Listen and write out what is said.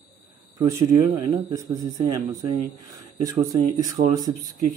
Procedure, होइन? त्यसपछि चाहिँ हाम्रो चाहिँ यसको चाहिँ स्कलरसिप्स के।